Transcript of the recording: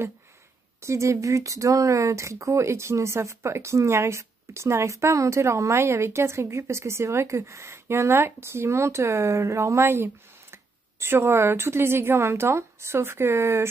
Qui débutent dans le tricot et qui ne savent pas, qui n'arrivent pas à monter leur maille avec 4 aiguilles, parce que c'est vrai qu'il y en a qui montent leur maille sur toutes les aiguilles en même temps, sauf que